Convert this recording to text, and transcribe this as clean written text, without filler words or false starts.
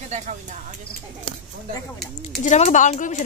যেটা আমাকে বারণ করবি।